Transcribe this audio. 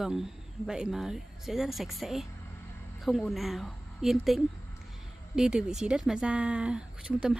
Vậy mà sẽ rất là sạch sẽ, không ồn ào, yên tĩnh. Đi từ vị trí đất mà ra trung tâm.